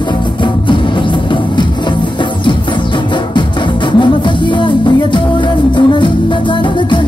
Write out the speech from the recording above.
മമ സഖിയായി പ്രിയതോഴൻ പുണരുന്ന കനവ്.